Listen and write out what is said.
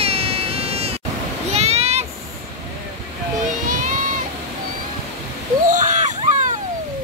Yes! There we go. Yes! Wow!